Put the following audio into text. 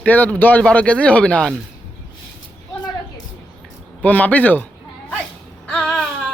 তে 10-12 কেজি হবে না আন। 15 কেজি। মাপিছো?